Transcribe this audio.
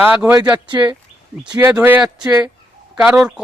রাগ হয়ে যাচ্ছে, জেদ হয়ে যাচ্ছে, কারোর।